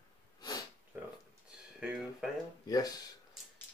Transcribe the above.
So 2 fail. Yes.